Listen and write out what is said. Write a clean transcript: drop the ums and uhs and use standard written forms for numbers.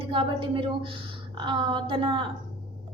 కాబట్టి మీరు తన.